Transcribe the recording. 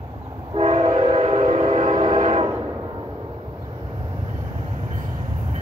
(no speech)